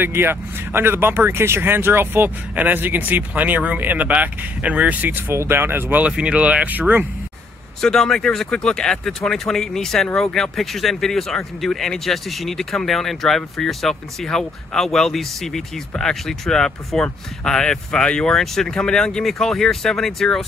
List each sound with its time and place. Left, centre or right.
0.0 s speech: right
5.3 s speech: right
6.0 s speech: centre
7.8 s speech: centre